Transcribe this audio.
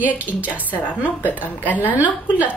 የቂንጬ አሰራር ነው። በጣም ቀላል ነው። ሁላችሁ